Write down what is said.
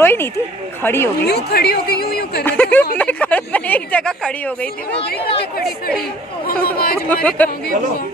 रोई नहीं थी, खड़ी हो गई। यूं खड़ी होके यूं यूं कर रहे थे। मैं एक जगह खड़ी हो गई थी। खड़ी खड़ी हम आवाज मारे कहाँ गई बुआ?